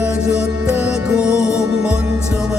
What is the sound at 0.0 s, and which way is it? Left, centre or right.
Music, centre.